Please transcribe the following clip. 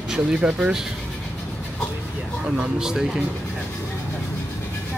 Chili peppers, if I'm not mistaken.